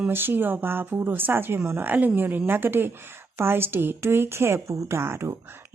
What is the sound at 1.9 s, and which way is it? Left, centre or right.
A woman's voice, right.